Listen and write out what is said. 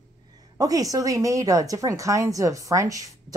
Okay, so they made different kinds of French